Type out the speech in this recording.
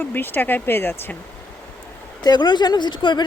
20 টাকায় পেয়ে যাচ্ছেন। তো এগুলোর জন্য ভিজিট করবেন।